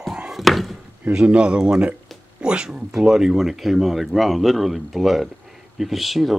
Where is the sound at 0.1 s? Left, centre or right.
Centre.